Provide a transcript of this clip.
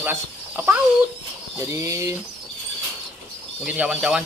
Kelas PAUD. Jadi mungkin kawan-kawan.